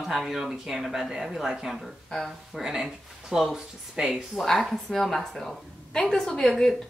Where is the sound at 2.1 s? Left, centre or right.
Centre.